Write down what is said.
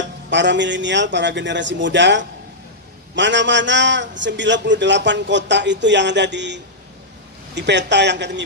Para milenial, para generasi muda, mana-mana 98 kota itu yang ada di peta yang kami.